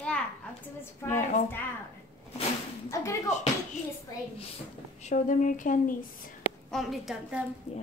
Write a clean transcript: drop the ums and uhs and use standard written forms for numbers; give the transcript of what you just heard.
Yeah, Optimus Prime is down. I'm gonna go eat these things. Show them your candies. Want me to dump them? Yeah.